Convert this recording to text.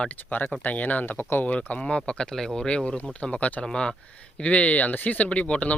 அடித்து பறக்க விட்டாங்க. ஏன்னா அந்த பக்கம் ஒரு கம்மா பக்கத்தில் ஒரே ஒரு மட்டும் தான் மக்காச்சோளமா. இதுவே அந்த சீசன் படி போட்டிருந்தோம்.